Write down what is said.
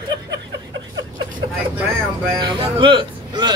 Like bam, bam. Look.